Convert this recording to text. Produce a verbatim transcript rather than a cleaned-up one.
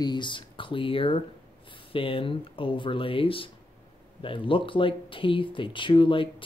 These clear, thin overlays. They look like teeth, they chew like